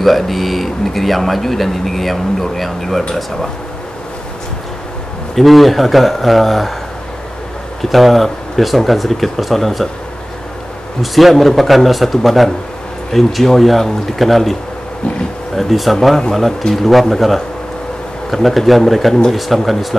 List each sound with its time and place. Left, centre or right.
0.0 s speech: centre
5.3 s speech: centre
7.8 s speech: centre
11.0 s speech: centre